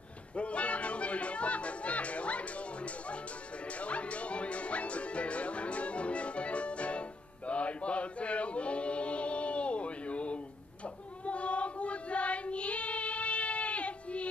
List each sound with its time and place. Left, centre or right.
0.4 s music: left
11.2 s child singing: left